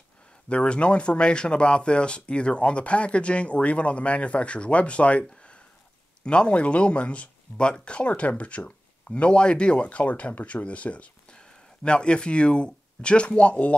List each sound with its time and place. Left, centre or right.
0.5 s speech: left